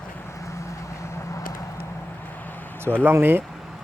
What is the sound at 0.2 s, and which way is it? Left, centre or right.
Vehicle, left.